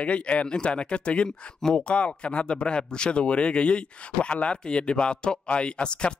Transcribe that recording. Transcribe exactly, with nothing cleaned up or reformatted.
Intaana ka tegin muuqaalkan hadda baraha bulshada wareegayay, waxaa la arkaya dhibaato ay askar.